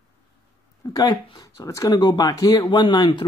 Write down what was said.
Okay, so let's gonna go back here, 193.